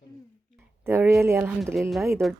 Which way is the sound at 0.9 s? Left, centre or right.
Right.